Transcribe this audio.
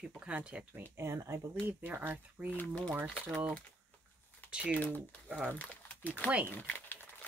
People contact me, and I believe there are 3 more still to be claimed.